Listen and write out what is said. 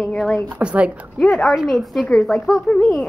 You're like, I was like, you had already made stickers, like, vote for me.